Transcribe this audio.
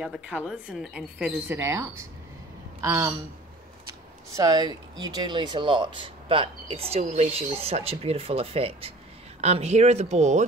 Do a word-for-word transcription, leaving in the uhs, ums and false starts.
Other colours and, and feathers it out. Um, so you do lose a lot, but it still leaves you with such a beautiful effect. Um, here are the boards.